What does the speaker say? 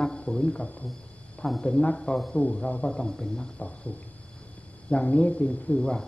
นักฝืนกับทุกข์ท่านเป็นนักต่อสู้เราก็ต้องเป็นนักต่อสู้ อย่างนี้จึงชื่อว่า